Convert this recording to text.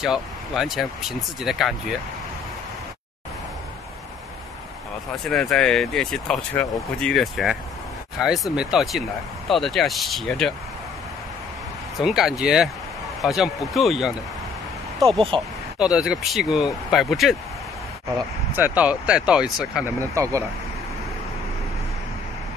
教，完全凭自己的感觉。好，他现在在练习倒车，我估计有点悬，还是没倒进来，倒的这样斜着，总感觉好像不够一样的，倒不好，倒的这个屁股摆不正。好了，再倒一次，看能不能倒过来。